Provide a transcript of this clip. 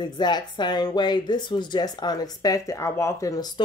Exact same way. This was just unexpected. I walked in the store.